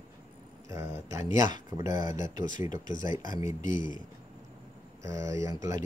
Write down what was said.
Tahniah kepada Datuk Seri Dr. Zahid Hamidi yang telah.